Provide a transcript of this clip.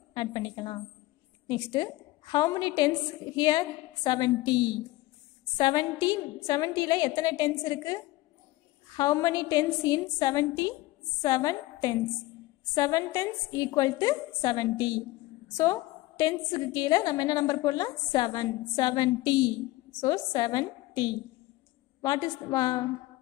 Add பண்ணிக்கலாம். Next, how many tens here? 70. 70. 70யில் எத்தனை tense இருக்குது? How many tens in 70? 7 tens. 7 tens equal to 70. So டென்ஸுக்கு கீழே நம்ம என்ன நம்பர் போடலாம்? 7. 70. So 70. What is